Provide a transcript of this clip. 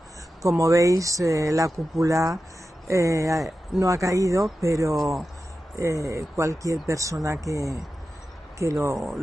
Como veis, la cúpula no ha caído, pero cualquier persona que lo